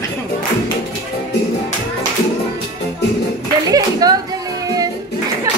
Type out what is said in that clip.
Jalin, go Jalin!